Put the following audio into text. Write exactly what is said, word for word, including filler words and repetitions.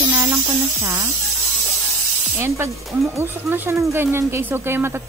Sinalang ko na siya. And pag umuusok na siya ng ganyan guys, huwag kayo matatakot.